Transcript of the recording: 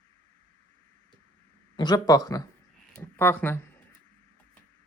Уже пахне. Пахне.